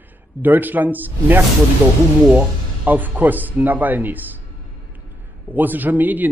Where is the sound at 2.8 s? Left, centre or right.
Right.